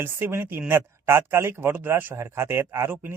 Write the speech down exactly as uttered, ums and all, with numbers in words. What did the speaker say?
એલસીબીની ટીમને તાત્કાલિક વડોદરા શહેર ખાતે આરોપીની.